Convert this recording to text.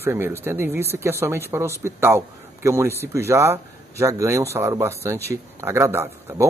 Enfermeiros, tendo em vista que é somente para o hospital, porque o município já ganha um salário bastante agradável, tá bom?